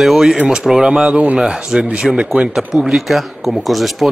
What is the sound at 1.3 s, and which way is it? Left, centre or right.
Speech, centre.